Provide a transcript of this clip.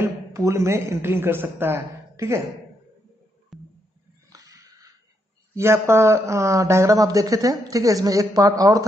Pool में entering कर सकता है, ठीक है। ये आपका डायग्राम आप देखे थे, ठीक है। इसमें एक पार्ट और था।